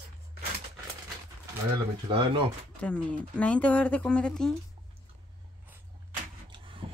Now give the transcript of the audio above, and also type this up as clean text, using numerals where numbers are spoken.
Ay, la michelada no. También. ¿Nadie te va a dar de comer a ti?